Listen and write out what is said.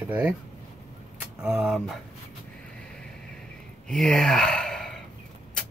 Today. Yeah.